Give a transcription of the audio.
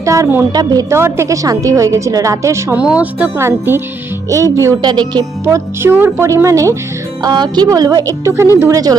আর মনটা ভেতর থেকে শান্তি হয়ে গেছিলো। রাতের সমস্ত ক্লান্তি এই ভিউটা দেখে প্রচুর পরিমাণে কি বলবো একটুখানি দূরে চলে।